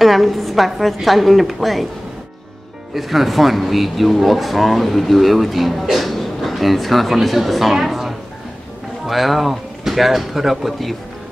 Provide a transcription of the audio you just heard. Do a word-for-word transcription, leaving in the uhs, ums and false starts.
And I'm, this is my first time in the play. It's kind of fun. We do all the songs, we do everything. And it's kind of fun to sing the songs. Well, you gotta put up with these.